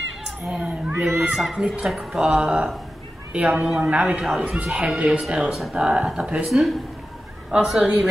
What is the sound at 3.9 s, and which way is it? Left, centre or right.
Speech, right.